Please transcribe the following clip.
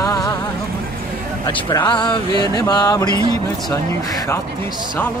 Ač právě nemám límec ani šaty salon.